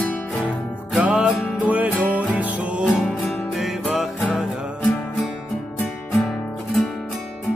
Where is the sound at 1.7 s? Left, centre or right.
Right.